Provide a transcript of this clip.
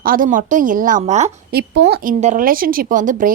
அது மட்டும் இல்லாமல் இப்போ இந்த ரிலேஷன்ஷிப்பை வந்து பிரேக்.